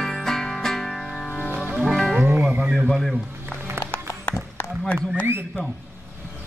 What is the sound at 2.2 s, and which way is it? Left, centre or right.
Music, right.